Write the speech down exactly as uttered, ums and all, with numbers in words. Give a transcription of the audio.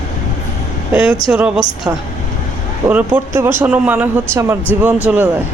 এই হচ্ছে ওর অবস্থা। ওরে পড়তে বসানো মানে হচ্ছে আমার জীবন চলে যায়।